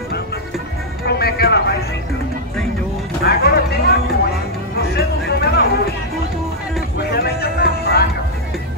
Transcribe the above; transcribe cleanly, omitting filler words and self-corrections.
Como é que ela vai ficando? Agora tem uma coisa, você não come ela hoje. Hoje ela ainda tá fraca.